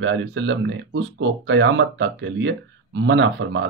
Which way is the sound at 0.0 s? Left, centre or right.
Right.